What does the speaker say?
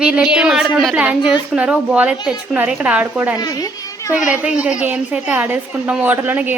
వీళ్ళైతే వచ్చినప్పుడు ప్లాన్ చేసుకున్నారు, ఒక బాల్ అయితే తెచ్చుకున్నారు ఇక్కడ ఆడుకోవడానికి. సో ఇక్కడైతే ఇంకా గేమ్స్ అయితే ఆడేసుకుంటాం, వాటర్లోనే.